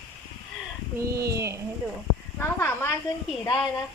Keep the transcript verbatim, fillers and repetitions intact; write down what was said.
นี่ให้ดู น้องสามารถขึ้นขี่ได้นะ